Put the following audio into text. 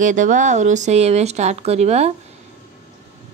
ଦେବା ଆଉ ରୋଷେଇ ଏବେ ଷ୍ଟାର୍ଟ କରିବା।